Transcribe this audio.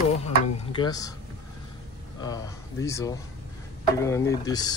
I mean gas, diesel, you're gonna need this.